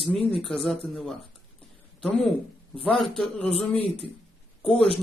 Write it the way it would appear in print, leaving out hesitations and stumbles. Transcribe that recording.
Зміни казати не варто. Тому варто розуміти кожні.